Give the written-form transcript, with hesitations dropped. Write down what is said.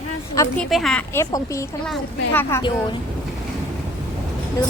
เอาพี่ไปหา F ของปีข้างล่างค่ะค่ะวิดีโอนี่ ลืม